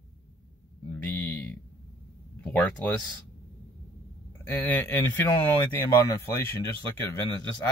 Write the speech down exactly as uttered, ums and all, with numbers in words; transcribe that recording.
be worthless. And, and if you don't know anything about inflation, just look at Venezuela. Just